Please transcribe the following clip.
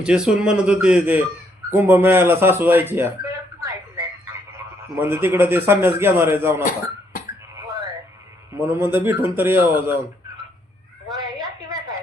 तुमची सून म्हणत होती ते कुंभमेळ्याला सासू जायची या. म्हणजे तिकडं ते संन्यास घेणार आहे जाऊन आता. म्हणून म्हणतं भेटून तरी यावं जाऊन. होय, या की भेटायला.